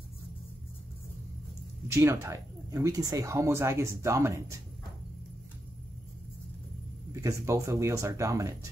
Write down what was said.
Genotype, and we can say homozygous dominant because both alleles are dominant.